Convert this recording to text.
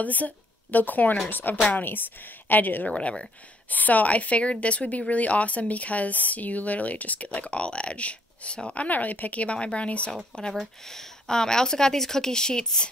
The corners of brownies, edges or whatever. So I figured this would be really awesome because you literally just get like all edge. So I'm not really picky about my brownies, so whatever. I also got these cookie sheets.